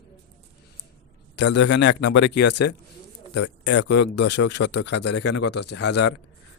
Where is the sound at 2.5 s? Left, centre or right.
Left.